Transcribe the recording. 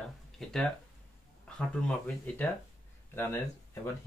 এটা হাঁটুর মাপে, এটা রানের এবং।